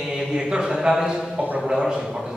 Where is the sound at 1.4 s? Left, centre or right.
Right.